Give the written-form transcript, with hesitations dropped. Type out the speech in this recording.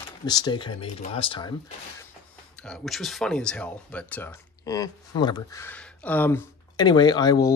mistake I made last time, which was funny as hell, but whatever. Anyway, I will.